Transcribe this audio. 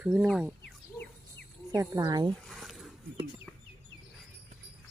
ผือน้อย แซ่บหลาย